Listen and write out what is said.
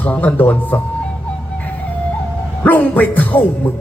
างอันดอนศักดิ์ ลงไปเข้ามึง